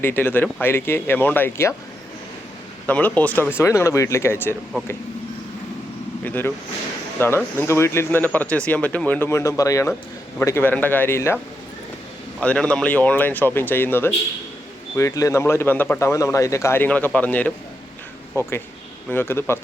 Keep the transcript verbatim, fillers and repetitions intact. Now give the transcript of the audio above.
Detail തരും. അതിലേക്ക് amount അയക്കുക. നമ്മൾ പോസ്റ്റ് ഓഫീസ് വഴി നിങ്ങളുടെ വീട്ടിലേക്ക് അയച്ചു തരും. ഓക്കെ, ഇതൊരു ഇതാണ്. നിങ്ങൾക്ക് വീട്ടിലിരുന്ന് തന്നെ പർച്ചേസ് ചെയ്യാൻ പറ്റും. വീണ്ടും വീണ്ടും പറയുകയാണ്, ഇവിടേക്ക് വരേണ്ട കാര്യമില്ല. അതിനാണ് നമ്മൾ ഈ ഓൺലൈൻ ഷോപ്പിംഗ് ചെയ്യുന്നത്. വീട്ടിൽ നമ്മളായിട്ട് ബന്ധപ്പെട്ടാൽ മതി, നമ്മുടെ അതിന്റെ കാര്യങ്ങളൊക്കെ പറഞ്ഞു തരും. ഓക്കെ, നിങ്ങൾക്കിത് പർച്ചേസ്.